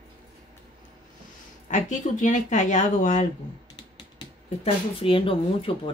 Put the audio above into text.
Aquí tú tienes callado algo. Que estás sufriendo mucho por